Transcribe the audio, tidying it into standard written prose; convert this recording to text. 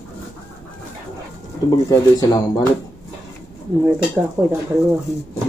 Ito bagay kada isa lang ang balot. May pagka ako, dadalawa.